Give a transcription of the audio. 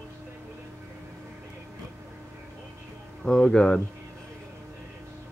Oh god.